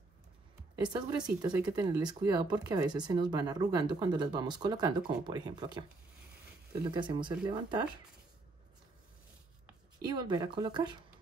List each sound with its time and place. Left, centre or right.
0.8 s speech: centre
10.0 s speech: centre